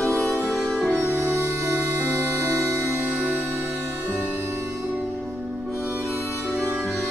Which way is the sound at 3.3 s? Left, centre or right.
Right.